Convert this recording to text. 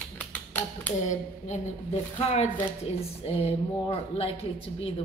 And the card that is more likely to be the